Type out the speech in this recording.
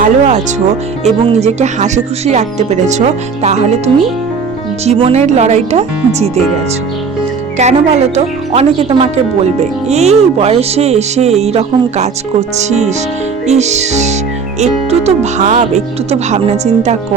ভালো আছো এবং নিজেকে হাসি খুশি রাখতে পেরেছো, তাহলে তুমি জীবনের লড়াইটা জিতে গেছো। কেন বলো তো? অনেকে তোমাকে বলবে, এই বয়সে এসে এই রকম কাজ করছিস, ইস, একটু তো ভাব, একটু তো ভাবনা চিন্তা কর।